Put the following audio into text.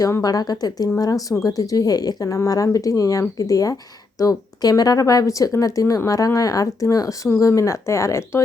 ᱡᱚᱢ ᱵᱟᱲᱟ ᱠᱟᱛᱮ ᱛᱤᱱ ᱢᱟᱨᱟᱝ ᱥᱩᱸᱜᱟᱹ ᱛᱤᱡᱩᱭ ᱦᱮᱡ ᱟᱠᱟᱱᱟ, ᱢᱟᱨᱟᱝ ᱵᱤᱴᱤ ᱧᱮᱧᱟᱢ ᱠᱮᱫᱮᱭᱟᱭ᱾ ᱛᱚ ᱠᱮᱢᱮᱨᱟ ᱨᱮ ᱵᱟᱭ ᱵᱩᱡᱷᱟᱹᱜ ᱠᱟᱱᱟ ᱛᱤᱱᱟᱹᱜ ᱢᱟᱨᱟᱝ ᱟᱭ ᱟᱨ ᱛᱤᱱᱟᱹᱜ ᱥᱩᱸᱜᱟᱹ ᱢᱮᱱᱟᱜ ᱛᱟᱭᱟ, ᱟᱨ ᱮᱛᱚ᱾